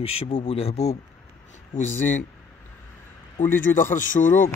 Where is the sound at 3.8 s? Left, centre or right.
Left.